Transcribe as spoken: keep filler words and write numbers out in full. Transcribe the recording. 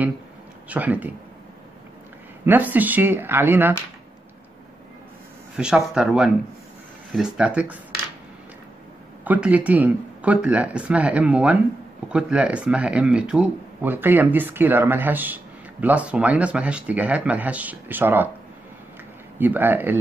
شحنتين. نفس الشيء علينا في chapter واحد في ال statics، كتلتين، كتلة اسمها إم واحد وكتلة اسمها إم اتنين، والقيم دي scalar، ملهاش plus و minus، ملهاش اتجاهات، ملهاش إشارات. يبقى.